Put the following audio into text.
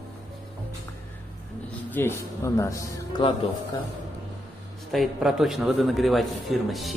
Здесь у нас кладовка. Стоит проточный водонагреватель фирмы